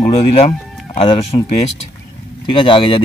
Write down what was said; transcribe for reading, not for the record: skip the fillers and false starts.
গুঁড়ো দিলাম, আদা রসুন পেস্ট, ঠিক আছে, আগে যা।